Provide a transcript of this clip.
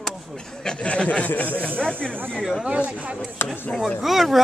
Executive gear, huh? Shit's going good.